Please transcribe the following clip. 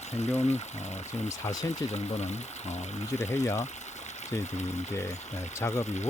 평균 지금 4cm 정도는 유지를 해야 저희들이 이제 작업이.